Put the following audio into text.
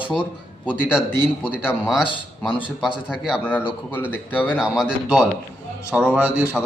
বছর, প্রতিটা দিন, প্রতিটা মাস মানুষের পাশে থাকে। আপনারা লক্ষ্য করলে দেখতে পাবেন আমাদের দল সর্বভারতীয় সাধারণ।